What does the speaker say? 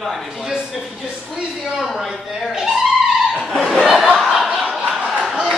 If you just squeeze the arm right there.